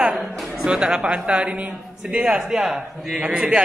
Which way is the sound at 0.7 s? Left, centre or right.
Centre.